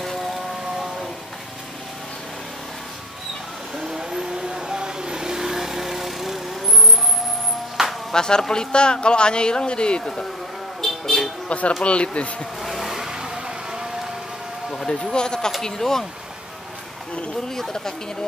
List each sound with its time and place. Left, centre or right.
3.7 s vehicle: centre
8.1 s speech: left
10.8 s music: centre
11.4 s speech: left
12.6 s vehicle: centre; by 13.8 s right
14.9 s speech: left
15.6 s speech: centre
17.5 s speech: centre